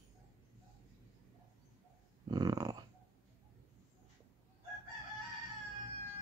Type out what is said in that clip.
No.